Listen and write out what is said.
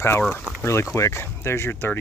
Power really quick. There's your 30.